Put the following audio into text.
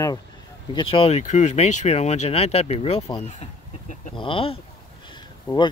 And get you all to cruise Main Street on Wednesday night. That'd be real fun. Huh? We'll work.